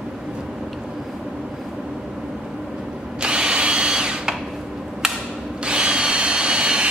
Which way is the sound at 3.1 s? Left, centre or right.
Right.